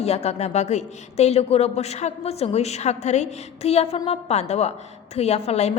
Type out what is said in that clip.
Yakakna bagwi tei lukurokbo sak muchungwi saktharwi thwi yapharma pandao thwi yapharlaima.